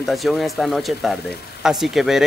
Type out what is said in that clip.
Esta noche tarde. Así que veré.